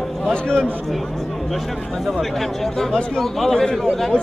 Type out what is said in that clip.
Başkanım. Başkanım.